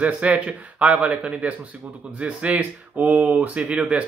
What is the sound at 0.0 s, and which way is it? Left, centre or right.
Speech, right.